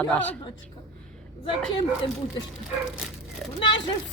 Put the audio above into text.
Наша. Яночка, зачем ти будеш? В нас же.